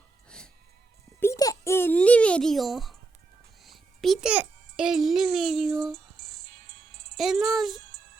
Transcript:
Bir de 50 veriyor. Bir de 50 veriyor. En az.